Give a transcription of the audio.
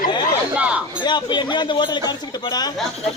ஆமா. ஏன் அப்ப என்னையும் அந்த ஹோட்டலுக்கு அடிச்சுக்கிட்டு போடா.